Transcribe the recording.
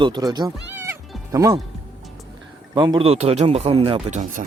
Oturacağım. Tamam. Ben burada oturacağım, bakalım ne yapacaksın sen.